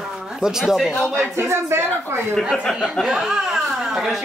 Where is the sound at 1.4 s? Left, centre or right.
Right.